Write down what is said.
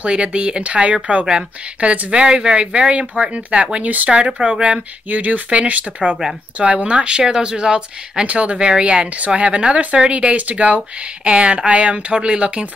Completed the entire program, because it's very, very, very important that when you start a program, you do finish the program. So I will not share those results until the very end. So I have another 30 days to go, and I am totally looking